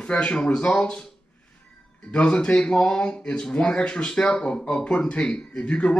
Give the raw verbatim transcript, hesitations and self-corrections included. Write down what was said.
Professional results. It doesn't take long. It's one extra step of, of putting tape. If you could